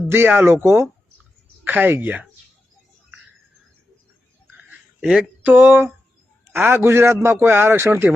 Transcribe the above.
બધી આ લોકો ખાઈ ગયા. એક તો આ ગુજરાતમાં કોઈ આરક્ષણથી.